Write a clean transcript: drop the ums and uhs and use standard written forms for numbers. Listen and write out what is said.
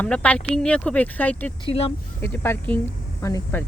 আমরা পার্কিং নিয়ে খুব এক্সাইটেড ছিলাম। এই যে পার্কিং, অনেক পার্কিং।